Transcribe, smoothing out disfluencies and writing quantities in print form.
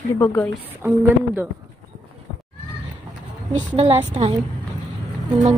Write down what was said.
Diba guys, ang ganda. This is the last time na.